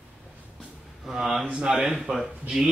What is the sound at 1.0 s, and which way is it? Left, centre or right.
Speech, centre.